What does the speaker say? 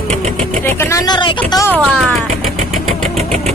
Reken anu roe ketoa.